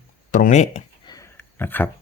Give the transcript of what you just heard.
ตรงนี้ นะครับ